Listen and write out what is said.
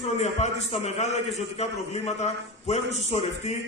Σύγχρονη απάντηση στα μεγάλα και ζωτικά προβλήματα που έχουν συσσωρευτεί.